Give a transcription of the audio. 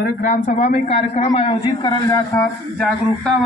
ग्राम सभा में कार्यक्रम आयोजित करल जात ह जागरूकता।